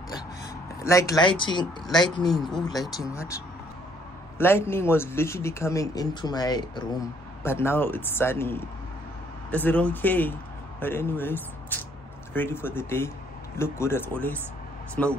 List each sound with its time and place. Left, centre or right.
0.7 s speech: centre
2.2 s speech: centre